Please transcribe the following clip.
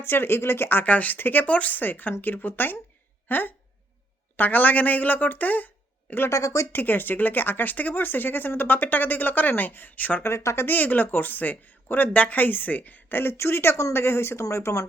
এগুলো কি আকাশ থেকে পড়ছে খানকির পুতাইন? হ্যাঁ, টাকা লাগে না এগুলো করতে? এগুলো টাকা কই থেকে আসছে? এগুলো কি আকাশ থেকে পড়ছে? শেখ হাসিনা তো বাপের টাকা দিয়ে এগুলো করে নাই, সরকারের টাকা দিয়ে এগুলো করছে, করে দেখাইছে। তাইলে চুরিটা কোন জায়গায় হয়েছে তোমরা ওই প্রমাণ?